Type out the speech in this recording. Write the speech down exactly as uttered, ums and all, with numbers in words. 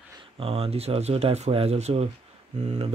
Uh, this also type four has also mm,